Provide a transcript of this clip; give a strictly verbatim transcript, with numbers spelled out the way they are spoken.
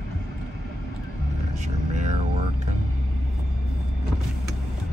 There's your mirror working.